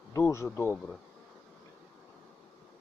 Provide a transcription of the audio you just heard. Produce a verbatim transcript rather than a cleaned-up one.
Дуже добре.